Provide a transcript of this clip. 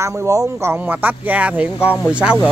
34, còn mà tách ra thì con 16,5.